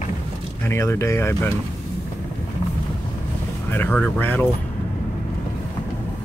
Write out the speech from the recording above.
Any other day I'd heard it rattle.